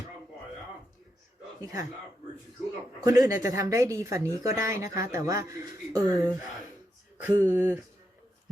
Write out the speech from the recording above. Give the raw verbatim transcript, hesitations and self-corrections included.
นี่ค่ะ คนอื่นอาจจะทำได้ดีกว่านี้ก็ได้นะคะ แต่ว่า เออ คือ